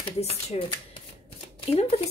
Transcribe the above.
For this